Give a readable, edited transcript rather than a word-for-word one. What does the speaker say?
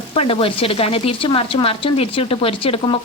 എളുപ്പമുണ്ട് പൊരിച്ചെടുക്കാൻ. തിരിച്ചും മറിച്ചും മറിച്ചും തിരിച്ചിട്ട് പൊരിച്ചെടുക്കുമ്പോൾ.